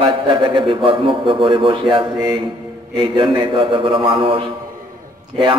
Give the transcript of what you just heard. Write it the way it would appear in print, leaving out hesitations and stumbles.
বাচ্চাটাকে বিপদ মুক্ত করে বসে আছি, এই জন্যে ততগুলো মানুষ। হে।